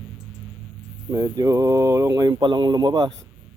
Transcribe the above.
Medyo ngayon pa lang lumabas.